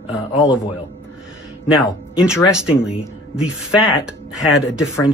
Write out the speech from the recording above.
olive oil. Now, interestingly, the fat had a differential.